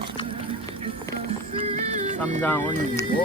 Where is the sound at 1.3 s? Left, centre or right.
Centre.